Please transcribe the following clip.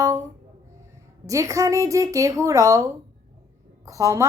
যেখানে যে কেহ রও, ক্ষমা।